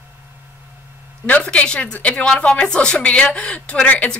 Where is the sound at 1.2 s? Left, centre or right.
Centre.